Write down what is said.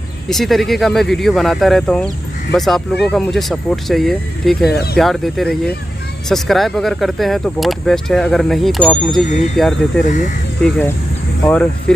इसी तरीके का मैं वीडियो बनाता रहता हूँ, बस आप लोगों का मुझे सपोर्ट चाहिए, ठीक है। प्यार देते रहिए। सब्सक्राइब अगर करते हैं तो बहुत बेस्ट है, अगर नहीं तो आप मुझे यूं ही प्यार देते रहिए, ठीक है। और फिर।